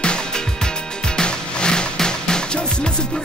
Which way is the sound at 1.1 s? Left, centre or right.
Left.